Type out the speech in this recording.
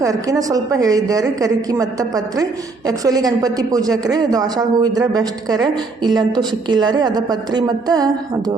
ಕರ್ಕಿನ ಸ್ವಲ್ಪ ಹೇಳಿದ್ದೆ ರೀ, ಕರಿಕಿ ಮತ್ತು ಪತ್ರಿ. ಆ್ಯಕ್ಚುಲಿ ಗಣಪತಿ ಪೂಜೆಗೆ ರೀ ದಾಸಾಳ ಹೂವು ಇದ್ರೆ ಬೆಸ್ಟ್ ಕರೆ, ಇಲ್ಲಂತೂ ಸಿಕ್ಕಿಲ್ಲ ರೀ. ಅದು ಪತ್ರಿ ಮತ್ತು ಅದು.